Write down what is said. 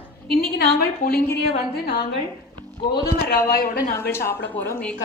இன்னைக்கு நாங்கள் புளிங்கிரிய வந்து நாங்கள் கோதுமை ரவாயோட நாங்கள் சாப்பிட போறோம்.